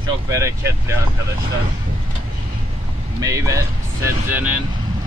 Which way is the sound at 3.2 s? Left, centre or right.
Centre.